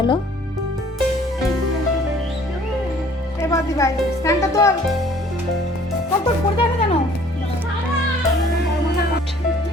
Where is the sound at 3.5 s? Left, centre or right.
Centre.